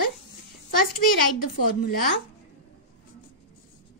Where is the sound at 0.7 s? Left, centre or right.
Left.